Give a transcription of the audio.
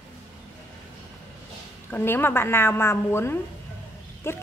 Còn nếu mà bạn nào mà muốn tiết